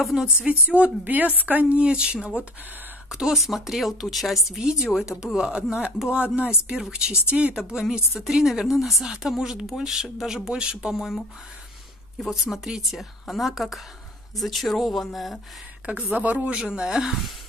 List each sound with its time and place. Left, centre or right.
0.0 s a woman's voice: centre
0.5 s a woman's voice: right
7.5 s a woman's voice: centre
16.1 s a woman's voice: right; by 17.3 s centre